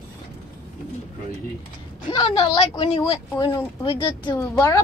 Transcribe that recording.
You crazy. No, not like when we go to Barra.